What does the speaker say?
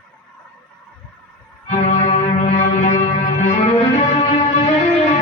(no speech)